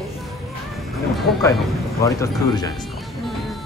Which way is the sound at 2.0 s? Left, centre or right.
Centre.